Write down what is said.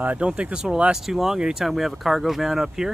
I don't think this one will last too long. Anytime we have a cargo van up here.